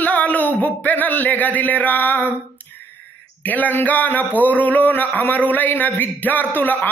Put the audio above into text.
జిల్లాలు ఉప్పెనల్లె గదిలెరా. తెలంగాణ పోరులోన అమరులైన విద్యార్థుల.